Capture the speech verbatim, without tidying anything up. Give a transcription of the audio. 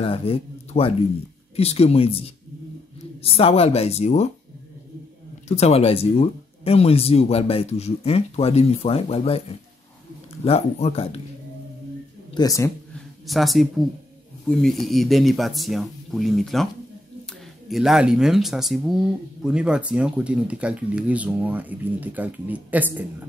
Avèk twa demi. Piske mwen di, sa pral bay zewo, tout sa pral bay zewo, en mwens zewo pral bay toujou en, twa demi fwa en pral bay en. La ou ankadre. Trè senp. Sa se pou premye e dènye pati an pou limit lan. E la li menm, sa se pou premye pati an kote nou te kalkile rezon an epi nou te kalkile S N nan.